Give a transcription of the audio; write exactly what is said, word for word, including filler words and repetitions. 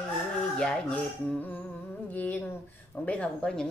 Giải nghiệp duyên. Không biết không có những.